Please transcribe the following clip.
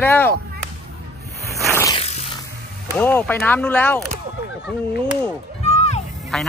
แล้ว โอ้ไปน้ำนู่นแล้วโอ้โห ไป